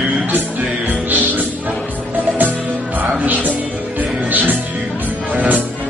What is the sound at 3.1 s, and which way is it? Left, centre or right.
Music, right.